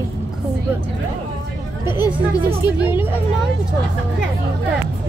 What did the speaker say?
Cool book. But this is going to give you a little bit of an overtalk of what you get.